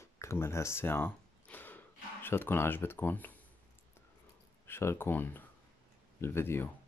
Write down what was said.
كرمال هالساعة. إن شاء الله تكون عجبتكم، شاركون الفيديو.